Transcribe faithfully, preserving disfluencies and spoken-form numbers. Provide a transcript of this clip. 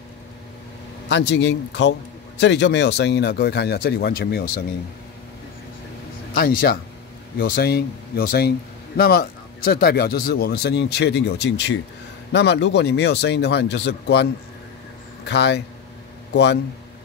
按静音，扣，这里就没有声音了。各位看一下，这里完全没有声音。按一下，有声音，有声音。那么这代表就是我们声音确定有进去。那么如果你没有声音的话，你就是关、开、关。